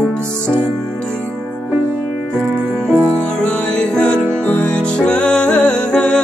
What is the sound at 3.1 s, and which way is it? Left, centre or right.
Music, centre.